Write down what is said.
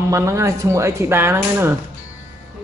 មិនហ្នឹងឈ្មោះអីធីតាហ្នឹងឯណា។